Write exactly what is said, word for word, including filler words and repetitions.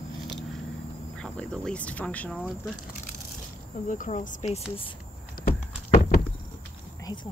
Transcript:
Probably the least functional of the of the crawl spaces. He's